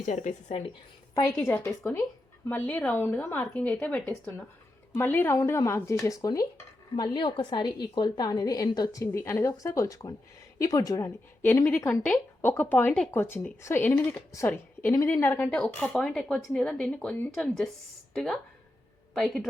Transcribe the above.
జరిపేసేసండి. పైకి జరిపేసుకొని మళ్ళీ రౌండ్గా మార్కింగ్ అయితే పెట్టేస్తున్నా. మళ్ళీ రౌండ్గా మార్క్ చేసేసుకొని మళ్ళీ ఒకసారి ఈ కొలత అనేది ఎంత వచ్చింది అనేది ఒకసారి కొలుచుకోండి. ఇప్పుడు చూడండి, 8 కంటే ఒక పాయింట్ ఎక్కువ వచ్చింది. సో 8.5 కంటే ఒక్క పాయింట్ ఎక్కువ వచ్చింది కదా, దీన్ని కొంచెం జస్ట్గా పైకి.